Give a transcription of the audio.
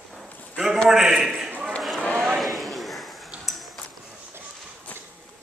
Good morning.